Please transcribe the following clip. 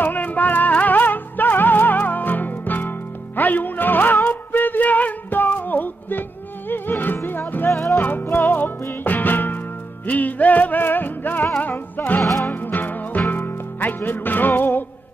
En balanza hay uno pidiendo justicia y el otro pide venganza. Ay, el uno.